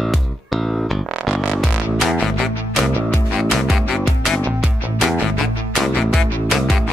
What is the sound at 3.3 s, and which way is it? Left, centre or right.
Music, centre.